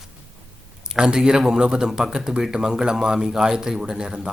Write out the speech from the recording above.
அன்று இரவு முழுவதும் பக்கத்து வீட்டு மங்கள மாமி காயத்ரியுடன் இருந்தார்.